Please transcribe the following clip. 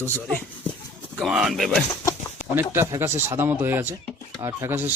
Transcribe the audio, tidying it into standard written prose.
Sorry, কামান বেবে। অনেকটা ফ্যাকাসে সাদা মতো হয়ে গেছে, আর ফ্যাকাসের।